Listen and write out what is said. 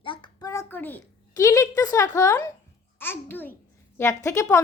লেখাপড়া করি। কি লিখতেছো এখন? 1 2। 1 থেকে।